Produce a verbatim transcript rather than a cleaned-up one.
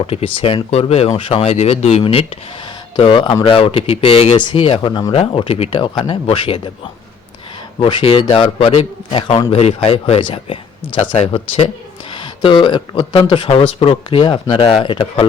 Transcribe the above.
OTP send করবে এবং সময় দিবে দুই মিনিট। তো আমরা ওটিপি পেয়ে গেছি, এখন আমরা ওটিপিটা ওখানে বসিয়ে দেব। বসিয়ে দেওয়ার পরে অ্যাকাউন্ট ভেরিফাই হয়ে যাবে, যাচাই হচ্ছে। তো অত্যন্ত সহজ প্রক্রিয়া, আপনারা এটা ফলো।